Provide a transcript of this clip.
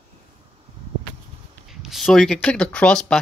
So you can click the cross button.